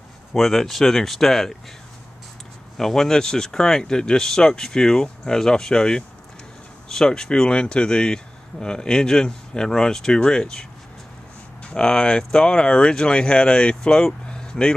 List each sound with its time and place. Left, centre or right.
0.3 s speech: centre
2.8 s speech: centre